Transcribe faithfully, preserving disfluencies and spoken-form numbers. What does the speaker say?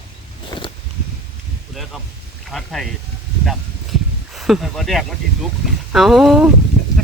ผู้ใดครับผัดไทยดับ ไข่บะแดกมันสิสุก เอา